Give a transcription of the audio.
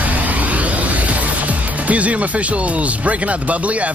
Museum officials breaking out the bubbly.